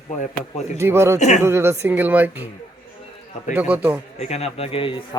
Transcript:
আপনার 35। D12 ছোট যেটা সিঙ্গেল মাইক। তারপরে এটা কত? এখানে আপনাকে এই।